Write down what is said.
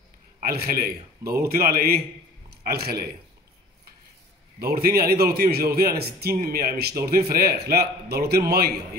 على الخلايا. دورتين على إيه؟ على الخلايا. دورتين يعني إيه دورتين؟ مش دورتين يعني 60، يعني مش دورتين فراخ، لا دورتين مية.